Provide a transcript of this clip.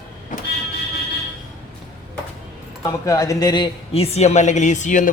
നമുക്ക് അതിന്റെ ഒരു ECM അല്ലെങ്കിൽ ECU എന്ന്.